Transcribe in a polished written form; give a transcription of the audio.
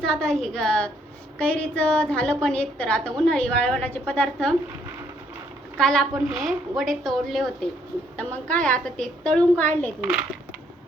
आता हे कैरीचं झालं पण एक तर आता उन्हाळी वाळवणाचे पदार्थ काल आपण हे वडे तोडले होते, तर मग काय आता ते तळून काढलेत मी.